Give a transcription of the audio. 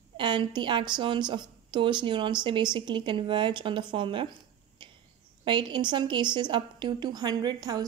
And the axons of those neurons, they basically converge on the former, right? In some cases, up to 200,000